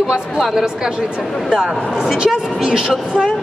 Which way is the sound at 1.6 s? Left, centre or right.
Centre.